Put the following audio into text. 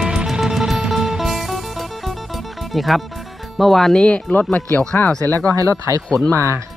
นี่ครับ เมื่อวานนี้รถมาเกี่ยวข้าวเสร็จแล้วก็ให้รถไถขนมา